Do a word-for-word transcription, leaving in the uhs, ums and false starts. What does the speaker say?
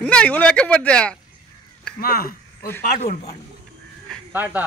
என்ன இவ்வளோ வைக்கப்படுது? அம்மா ஒரு பாட்டு ஒன்று பாடணுமா? பாட்டா?